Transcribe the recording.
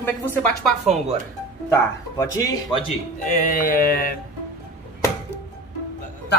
Como é que você bate bafão agora? Tá, pode ir? Pode ir. Tá.